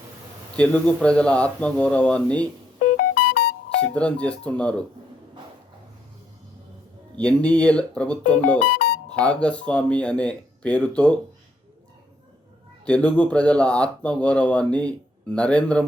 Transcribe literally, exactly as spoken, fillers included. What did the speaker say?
తెలుగు ప్రజల ఆత్మగౌరవాన్ని ఛిద్రం చేస్తున్నారు. ఎన్డీఏ ప్రభుత్వంలో భాగస్వామి అనే పేరుతో తెలుగు ప్రజల ఆత్మగౌరవాన్ని నరేంద్ర.